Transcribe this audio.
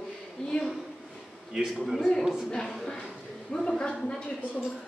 И есть куда развиваться. Да, мы пока что начали только вот.